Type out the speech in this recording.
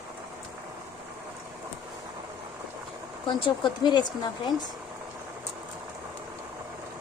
కొంచెం కొత్తిమీర వేసుకుందాం ఫ్రెండ్స్.